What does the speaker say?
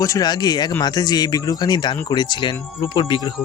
বছর আগে এক মাতাজি এই বিগ্রহখানি দান করেছিলেন, রূপোর বিগ্রহ।